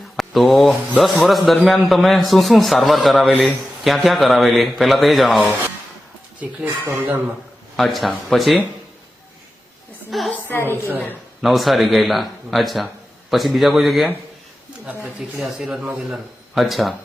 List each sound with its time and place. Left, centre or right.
0.2 s a man's voice: centre
6.4 s speech: centre
7.8 s a man's voice: centre
10.1 s a man's voice: centre
10.5 s a woman's voice: left
11.4 s a man's voice: centre